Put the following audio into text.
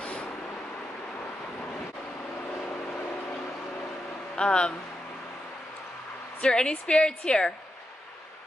Is there any spirits here?